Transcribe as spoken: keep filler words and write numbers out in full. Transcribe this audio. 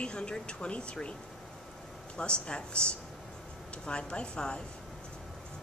Three hundred twenty-three plus x, divide by five.